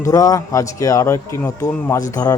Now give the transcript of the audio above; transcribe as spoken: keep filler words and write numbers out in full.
বন্ধুরা, আজকে আরও একটি নতুন মাছ ধরার।